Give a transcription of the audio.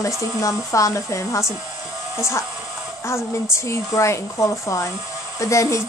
Honest, even though I'm a fan of him, hasn't been too great in qualifying. But then his